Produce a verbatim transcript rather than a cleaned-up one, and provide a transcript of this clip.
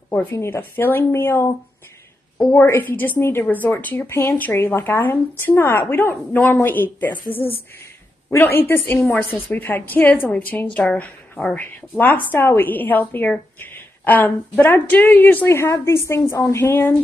or if you need a filling meal, or if you just need to resort to your pantry like I am tonight. We don't normally eat this. This is, we don't eat this anymore since we've had kids and we've changed our, our lifestyle. We eat healthier. Um, but I do usually have these things on hand.